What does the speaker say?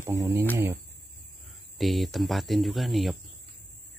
Penghuninya Yop. Ditempatin juga nih Yop.